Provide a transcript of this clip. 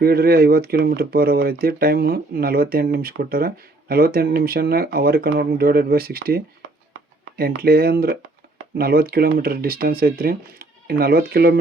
Speed ರೀ 50 kilometre per hour ಐತಿ. Time 48 ನಿಮಿಷ ಕೊಟ್ಟಾರ. 48 ನಿಮಿಷನ hour convert divided by 60. ಎಂಟ್ಲೇ ಅಂದ್ರೆ 40 ಕಿಲೋಮೀಟ್ರ್ ಡಿಸ್ಟೆನ್ಸ್ ಐತ್ರಿ. 40 ಕಿಲೋಮೀಟ್ರ್.